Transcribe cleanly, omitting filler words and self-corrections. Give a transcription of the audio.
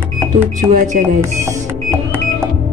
7 aja guys.